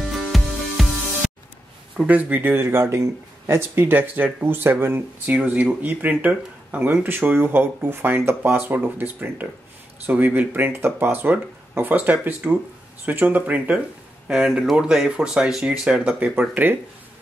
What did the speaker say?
Today's video is regarding HP DeskJet 2700 ePrinter. I'm going to show you how to find the password of this printer. So we will print the password. Now first step is to switch on the printer and load the A4 size sheets at the paper tray.